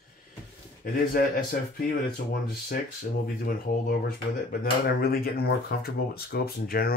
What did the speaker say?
It is at SFP, but it's a 1-6, and we'll be doing holdovers with it. But now that I'm really getting more comfortable with scopes in general,